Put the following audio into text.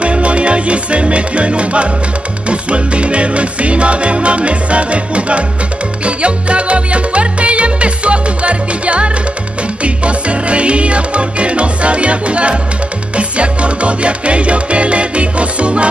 Pueblo y allí se metió en un bar, puso el dinero encima de una mesa de jugar. Pidió un trago bien fuerte y empezó a jugar billar. Un tipo se reía porque no sabía jugar y se acordó de aquello que le dijo su mamá.